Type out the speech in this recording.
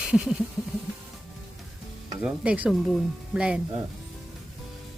그래서 เด็กสมบูรณ์แบรนด์ 아.